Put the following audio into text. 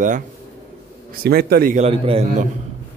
Si metta lì che la riprendo.